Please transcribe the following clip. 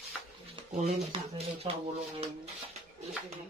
Kole mek sak kene tok 8.000.